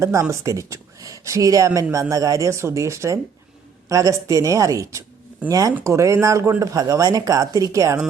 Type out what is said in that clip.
നമസ്കരിച്ചു. ശ്രീരാമൻ വന്ന കാര്യം സുതീക്ഷ്ണൻ അഗസ്ത്യനെ അറിയിച്ചു. ഞാൻ കുറേ നാൾ കൊണ്ട് ഭഗവാനെ കാത്തിരിക്കുകയാണെന്ന്.